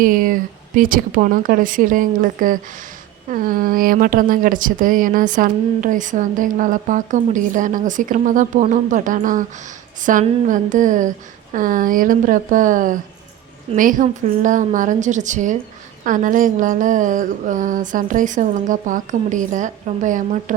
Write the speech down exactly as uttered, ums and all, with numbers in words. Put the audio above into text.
பீச்சுக்கு போனோம். கடைசியில் எங்களுக்கு ஏமாற்றம் தான் கிடச்சிது. ஏன்னா சன்ரைஸை வந்து எங்களால் பார்க்க முடியல. நாங்கள் சீக்கிரமாக தான் போனோம். பட் ஆனால் சன் வந்து எழும்புறப்ப மேகம் ஃபுல்லாக மறைஞ்சிருச்சு. அதனால் எங்களால் சன்ரைஸை ஒழுங்காக பார்க்க முடியல. ரொம்ப ஏமாற்றம்.